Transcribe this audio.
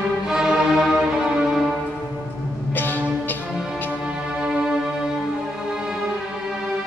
(no speech)